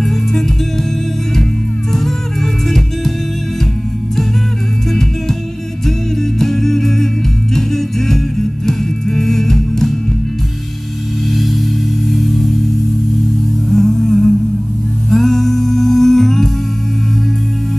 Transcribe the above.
텐데.